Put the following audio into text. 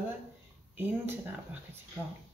Into that buckety pot.